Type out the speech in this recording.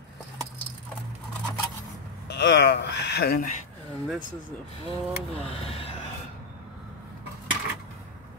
And this is the full one.